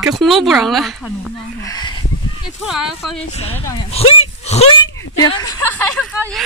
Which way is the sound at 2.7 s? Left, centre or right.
Centre.